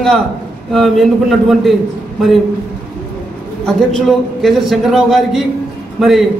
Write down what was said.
ఎన్నుకున్నటువంటి మరి అధ్యక్షులు కేసరి శంకర్రావు గారికి మరి.